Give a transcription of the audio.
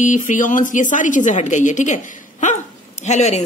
फ्रीऑन्स, ये सारी चीजें हट गई है, ठीक है। हाँ, हेलो।